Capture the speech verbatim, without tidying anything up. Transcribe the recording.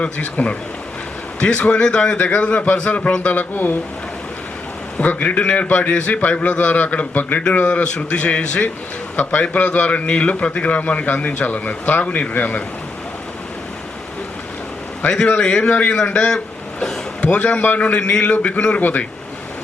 తీసుకున్నారు. తీసుకొని దాని దగ్గర ఉన్న పరిసర ప్రాంతాలకు ఒక గ్రిడ్ని ఏర్పాటు చేసి పైపుల ద్వారా అక్కడ గ్రిడ్ ద్వారా శుద్ధి చేసి ఆ పైపుల ద్వారా నీళ్లు ప్రతి గ్రామానికి అందించాలన్నది, తాగునీరు అన్నది. అయితే ఇవాళ ఏం జరిగిందంటే పోచంపాడు నుండి నీళ్లు బిక్కునూరుకు పోతాయి.